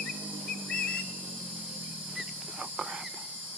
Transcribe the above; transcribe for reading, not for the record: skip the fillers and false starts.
Oh crap.